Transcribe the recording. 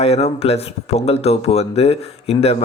1000 plus Pongal தொகுப்பு வந்து இந்த.